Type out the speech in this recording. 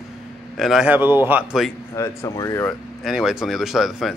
And I have a little hot plate. It's somewhere here. Anyway, it's on the other side of the fence.